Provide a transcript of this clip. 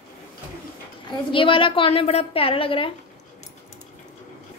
ये वाला कॉर्नर बड़ा प्यारा लग रहा है।